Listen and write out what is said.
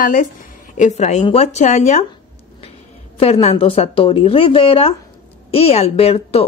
Efraín Guachalla, Fernando Satori Rivera y Alberto